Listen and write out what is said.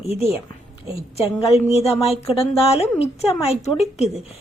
இதயம். எச்சங்கள் மீதமாய் கிடந்தாலும் மிச்சமாய் துடிக்குது.